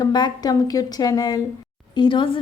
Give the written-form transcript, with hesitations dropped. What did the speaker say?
Back to Ammu Cute channel. ఈరోజు